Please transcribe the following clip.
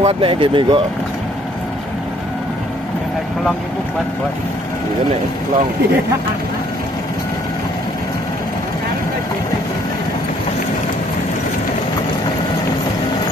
Kuat nek ge kok. Nek klong iku kuat. Iya nek klong.